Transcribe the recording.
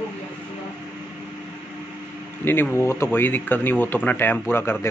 नहीं नहीं, वो तो कोई दिक्कत नहीं, वो तो अपना टाइम पूरा कर दे।